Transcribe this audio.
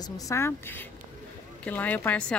Sabe? Que lá eu parcelo.